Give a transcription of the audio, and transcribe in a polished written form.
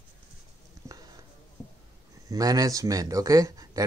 Management, okay, that.